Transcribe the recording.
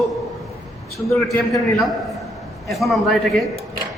সুন্দর করে ট্রেম করে নিলাম। এখন আমরা এটাকে